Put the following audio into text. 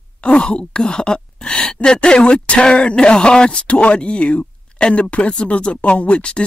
Oh God, that they would turn their hearts toward you and the principles upon which this